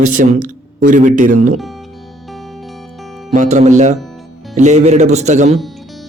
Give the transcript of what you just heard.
ആവശ്യം ഉരുവിട്ടിരുന്നു. മാത്രമല്ല, ലേവ്യരുടെ പുസ്തകം.